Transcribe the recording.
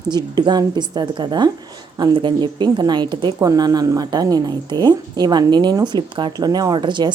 జిడ్డుగా అనిపిస్తుంది కదా, అందుకని చెప్పి ఇంకా నైట్దే కొన్నాను అనమాట నేనైతే. ఇవన్నీ నేను ఫ్లిప్కార్ట్లోనే ఆర్డర్ చేస్తాను.